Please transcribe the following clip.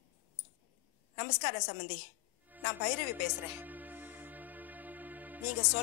நமஸ்காரம் சம்மந்தி, நான் பைரவி பேசுகிறேன். நீங்கள்.